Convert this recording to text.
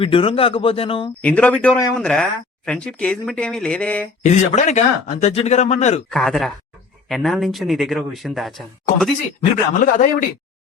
విడ్డూరం కాకపోతేను. ఇందులో విడ్డూరం ఏముందిరా? Friendship age limit ఏమీ లేదే. ఇది చెప్పడానికా అంత అర్జెంట్ గా రమ్మన్నారు? కాదురా, ఎన్నాళ్ళ నుంచో నీ దగ్గర ఒక విషయం దాచాను. కొంపతీసి మీరు బ్రాహ్మణులు కాదా ఏమిటి?